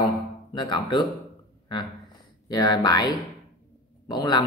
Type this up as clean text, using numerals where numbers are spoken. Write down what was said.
Nó cộng trước ha. Giờ 7 45.